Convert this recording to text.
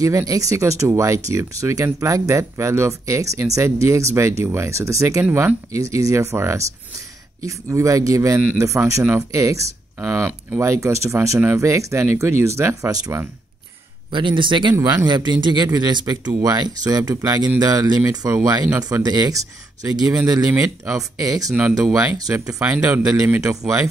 Given x equals to y cubed, so we can plug that value of x inside dx by dy. So the second one is easier for us. If we were given the function of x, y equals to function of x, then you could use the first one. But in the second one, we have to integrate with respect to y, so we have to plug in the limit for y, not for the x. So we given the limit of x, not the y, so we have to find out the limit of y.